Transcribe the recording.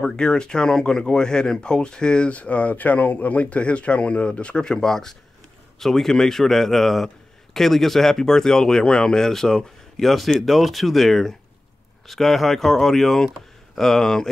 Garrett's channel. I'm going to go ahead and post his channel, a link to his channel in the description box, so we can make sure that Kaylee gets a happy birthday all the way around, man. So y'all see it, those two there, Sky High Car Audio,